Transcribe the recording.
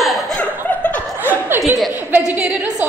ठीक है। Vegetarian.